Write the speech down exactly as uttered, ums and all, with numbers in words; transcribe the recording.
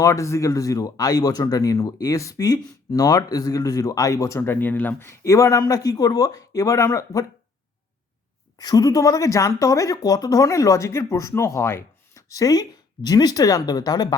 Not is equal to zero, I বচনটা নিয়ে নেবো। S P not is equal to zero, I বচনটা নিয়ে নিলাম। এবার আমরা কি করব? এবার আমরা শুধু তোমাদেরকে জানতে হবে যে কত ধরনের লজিকের প্রশ্ন হয়, সেই জিনিসটা জানতে হবে। তাহলে।